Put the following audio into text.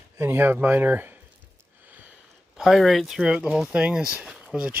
And you have minor pyrite throughout the whole thing. This was a